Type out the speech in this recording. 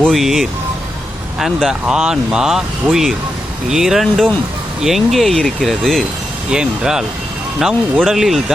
உயிர், அந்த ஆன்மா உயிர் இரண்டும் எங்கே இருக்கிறது என்றால் நம் உடலில்.